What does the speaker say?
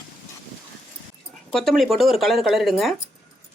கொத்தமல்லி போட்டு ஒரு கலர் கலரிடுங்க.